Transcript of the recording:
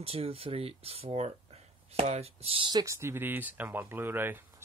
2, 3, 4, 5, 6 DVDs and 1 Blu-ray.